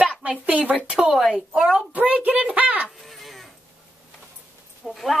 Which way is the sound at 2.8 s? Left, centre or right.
Centre.